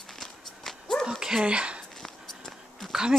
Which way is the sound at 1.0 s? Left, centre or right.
Centre.